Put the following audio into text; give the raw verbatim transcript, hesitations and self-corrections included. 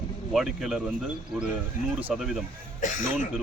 வாடிக்கையாளர் வந்து ஒரு நூறு சதவீதம் லோன் பெறு.